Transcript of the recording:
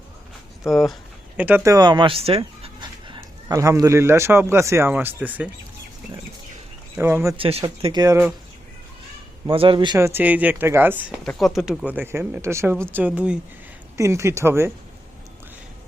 তো এটাতেও আম আসছে আলহামদুলিল্লাহ, সব গাছে আম আসতেছে। এবং হচ্ছে সব থেকে আরো মজার বিষয় হচ্ছে এই যে একটা গাছ, এটা কতটুকু দেখেন, এটা সর্বোচ্চ 2-3 ফিট হবে।